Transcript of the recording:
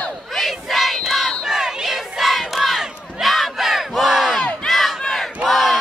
We say number, you say one. Number one. Number one.